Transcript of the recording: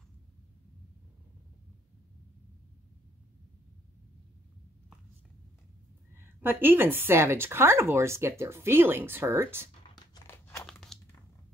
But even savage carnivores get their feelings hurt.